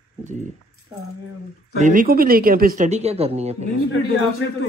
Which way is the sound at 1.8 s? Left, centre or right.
Right.